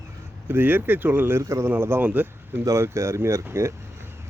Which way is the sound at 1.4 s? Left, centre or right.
Right.